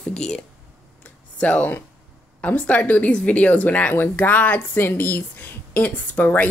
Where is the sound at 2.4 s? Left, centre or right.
Centre.